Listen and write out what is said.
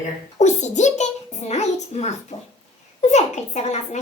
Усі діти знають мавпу. Дзеркальце вона.